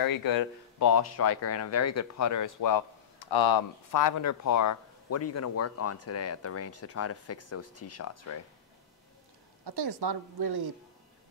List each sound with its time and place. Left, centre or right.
0.0 s speech: left
9.7 s a woman's voice: right